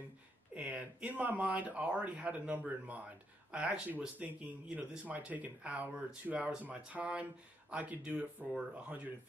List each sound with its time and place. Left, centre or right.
0.6 s speech: right